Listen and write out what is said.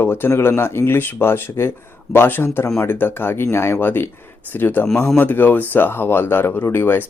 ವಚನಗಳನ್ನು ಇಂಗ್ಲಿಷ್ ಭಾಷೆಗೆ ಭಾಷಾಂತರ ಮಾಡಿದ್ದಕ್ಕಾಗಿ ನ್ಯಾಯವಾದಿ ಶ್ರೀಯುತ ಮಹಮ್ಮದ್ ಗೌಸ್ ಹವಾಲ್ದಾರ್ ಅವರು ಡಿವೈಎಸ್ಪಿ.